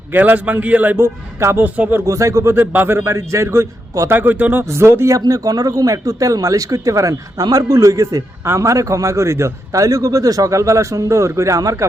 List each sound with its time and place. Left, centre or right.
0.1 s a man's voice: right
1.0 s speech: right
1.6 s a man's voice: right
2.0 s a man's voice: right
4.2 s a man's voice: right
4.6 s speech: right
5.2 s a man's voice: right